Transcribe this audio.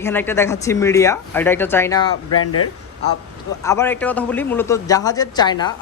এখানে একটা দেখাচ্ছি মিডিয়া, এটা একটা চাইনা ব্র্যান্ডের। আবার একটা কথা বলি, মূলত জাহাজের চায়না।